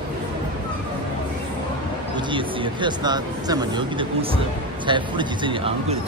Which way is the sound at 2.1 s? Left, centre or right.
Centre.